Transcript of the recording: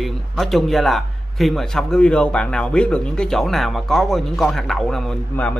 Nói chung ra là khi mà xong cái video, bạn nào mà biết được những cái chỗ nào mà có những con hạt đậu nào mà mình.